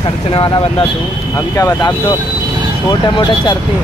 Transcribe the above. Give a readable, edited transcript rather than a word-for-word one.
खर्चने वाला बंदा तू, हम क्या बता, हम तो छोटे मोटे चरते।